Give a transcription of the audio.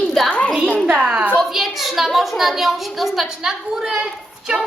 Winda. Winda! Powietrzna, można nią się dostać na górę w ciągu.